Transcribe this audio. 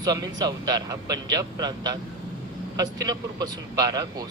स्वामींचा अवतार हा पंजाब प्रांतात हस्तिनापूरपासून 12 कोस.